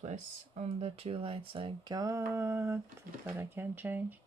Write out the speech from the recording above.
Place on the two lights I got that I can change.